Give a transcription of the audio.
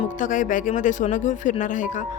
मुक्ता काही बॅगेमध्ये सोनं घेऊन फिरणार आहे का?